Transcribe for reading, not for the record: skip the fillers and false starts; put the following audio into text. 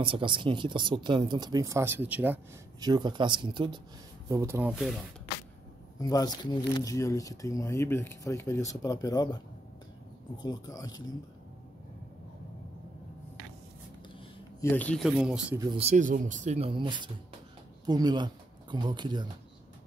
Essa casquinha aqui tá soltando, então tá bem fácil de tirar. Tiro com a casca em tudo. Vou botar uma peroba. Um vaso que eu não vendi ali, que tem uma híbrida, que falei que valia só pela peroba. Vou colocar, olha que lindo. E aqui que eu não mostrei pra vocês, eu mostrei? Não, não mostrei. Pumila com valquiriana.